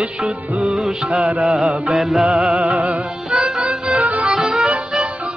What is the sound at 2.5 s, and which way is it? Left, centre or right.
Music, right.